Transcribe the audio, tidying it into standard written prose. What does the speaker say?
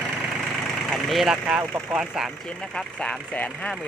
คันนี้ราคาอุปกรณ์ 3 ชิ้นนะครับ